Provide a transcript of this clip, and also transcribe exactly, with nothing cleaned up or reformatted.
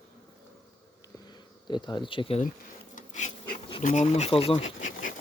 Detaylı çekelim. Dumandan fazla.